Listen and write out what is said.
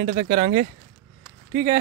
And तक करांगे, ठीक है।